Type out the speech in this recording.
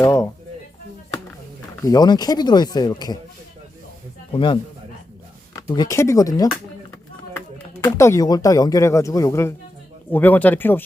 여는 캡이 들어있어요. 이렇게 보면 이게 캡이거든요. 똑딱이 요걸 딱 연결해 가지고 요거를 500원짜리 필요 없이.